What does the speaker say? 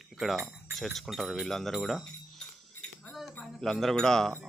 ఇక్కడ చేర్చుకుంటారు. వీళ్ళందరూ కూడా.